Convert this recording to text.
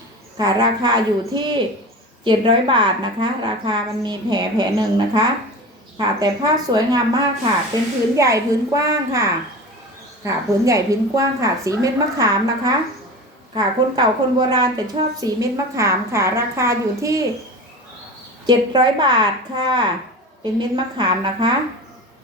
ค่ะราคาอยู่ที่700 บาทนะคะ ราคามันมีแผลแผลหนึ่งนะคะ ค่ะ แต่ผ้าสวยงามมากค่ะ เป็นผืนใหญ่ผืนกว้างค่ะ ค่ะผืนใหญ่ผืนกว้างค่ะ สีเม็ดมะขามนะคะ ค่ะ คนเก่าคนโบราณแต่ชอบสีเม็ดมะขามค่ะ ราคาอยู่ที่700 บาทค่ะ เป็นเม็ดมะขามนะคะ